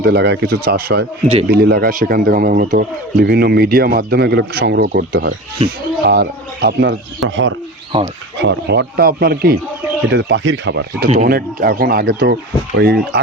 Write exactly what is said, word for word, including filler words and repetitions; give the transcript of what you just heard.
এলাকায় কিছু চাষ হয়, জি। বিল এলাকায়, সেখান থেকে আমরা মূলত বিভিন্ন মিডিয়া মাধ্যমে এগুলো সংগ্রহ করতে হয়। আর আপনার হর হর। হর হরটা আপনার কি, এটা পাখির খাবার। এটা তো অনেক এখন, আগে তো ওই।